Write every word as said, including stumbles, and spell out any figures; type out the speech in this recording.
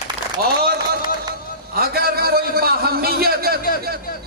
और अगर कोई बाहमियत।